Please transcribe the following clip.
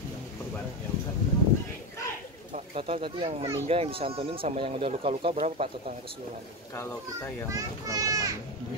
Korban yang luka. Pak, total tadi yang meninggal yang disantunin sama yang udah luka-luka berapa Pak total keseluruhan? Kalau kita yang untuk perawatan.